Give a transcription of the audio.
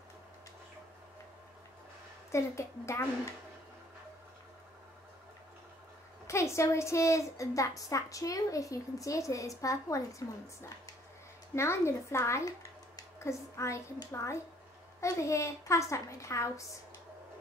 Did I get down? Okay, so it is that statue. If you can see it, it is purple and it's a monster. Now I'm going to fly, because I can fly, over here, past that red house.